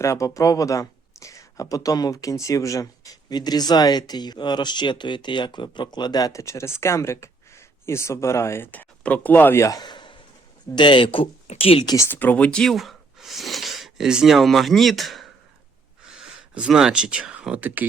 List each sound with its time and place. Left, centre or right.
0.0 s speech: left
6.4 s speech: left
8.7 s speech: left
9.6 s speech: left
9.8 s a sound: left
11.9 s speech: left
12.2 s speech: left
12.5 s speech: centre
12.7 s a sound: centre
14.1 s speech: centre
16.0 s speech: centre